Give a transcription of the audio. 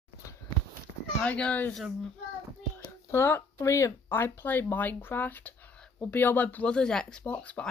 Hi guys, part 3 of I Play Minecraft will be on my brother's Xbox, but